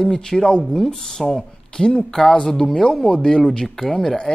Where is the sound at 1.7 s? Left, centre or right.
Centre.